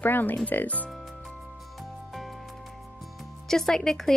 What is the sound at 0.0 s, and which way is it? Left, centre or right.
Speech, left.